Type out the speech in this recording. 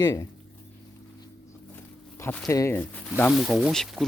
이게 밭에 나무가 50그루.